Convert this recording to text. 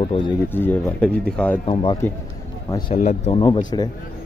हो जाएगी जी। ये वाले भी दिखा देता हूँ। बाकी माशाल्लाह दोनों बछड़े।